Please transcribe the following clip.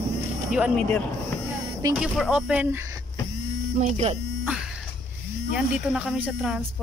You and me there. Thank you for open. My God. Yan, dito na kami sa transport.